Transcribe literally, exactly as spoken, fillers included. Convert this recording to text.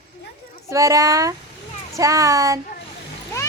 Swara, छान.